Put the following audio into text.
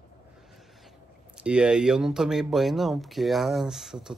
E aí eu não tomei banho não, porque, nossa, eu tô